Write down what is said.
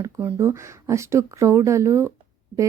ಮಾಡಿಕೊಂಡು ಅಷ್ಟು ಕ್ರೌಡಲ್ಲೂ.